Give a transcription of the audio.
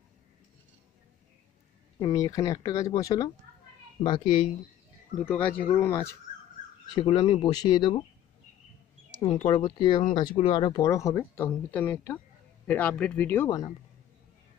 আমি এখানে একটা গাছ বসালাম, বাকি এই দুটো গাছ যেগুলো আছে সেগুলো আমি বসিয়ে দেবো এবং পরবর্তী যখন গাছগুলো আরও বড় হবে তখন কিন্তু আমি একটা এর আপডেট ভিডিও বানাবো।